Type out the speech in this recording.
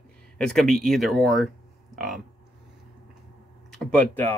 It's going to be either or. But